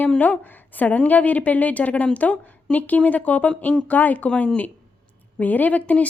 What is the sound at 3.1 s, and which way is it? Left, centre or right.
A woman's voice, left.